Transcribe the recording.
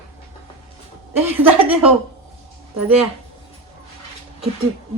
ए दादे हो, दादे किती.